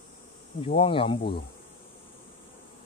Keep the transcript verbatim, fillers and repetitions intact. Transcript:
여왕이 안 보여.